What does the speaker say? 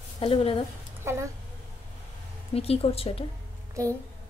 Hello বলে দাও। Hello. তুমি কি করছো এটা? ক্লিন।